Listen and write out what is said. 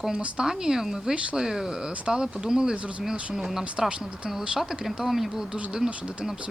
Такому стані ми вийшли, стали, подумали і зрозуміли, що, ну, нам страшно дитину лишати. Крім того, мені було дуже дивно, що дитина абсолютно.